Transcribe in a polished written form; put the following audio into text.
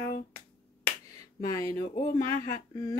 Meine Oma hat einen